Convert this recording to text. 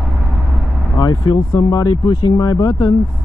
I feel somebody pushing my buttons.